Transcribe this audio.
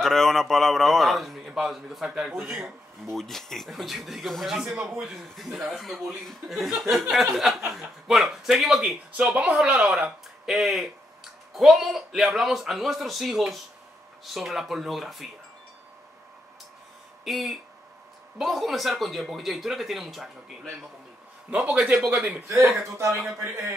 Crear una palabra ahora. It bothers me. It bothers me the fact that it doesn't Bullín. Bullín. Yo te dije bullín. Están haciendo bullying. Te están haciendo bullying. Bueno, seguimos aquí. So, vamos a hablar ahora cómo le hablamos a nuestros hijos sobre la pornografía. Y vamos a comenzar con Jay, porque Jay, tú eres que tiene muchacho aquí. Problema conmigo. No, porque Jay, porque dime. Sí, que tú estás bien.